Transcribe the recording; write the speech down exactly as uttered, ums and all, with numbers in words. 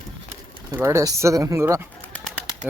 গাড়ি এসছে বন্ধুরা।